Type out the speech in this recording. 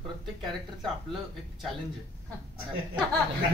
प्रत्येक कॅरेक्टरचं आपलं एक चॅलेंज आहे. आणि